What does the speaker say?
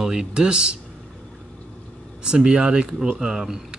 This symbiotic